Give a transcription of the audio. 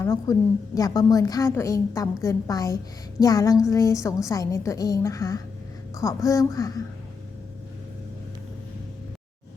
ว่าคุณอย่าประเมินค่าตัวเองต่ำเกินไป อย่าลังเลสงสัยในตัวเองนะคะ ขอเพิ่มค่ะ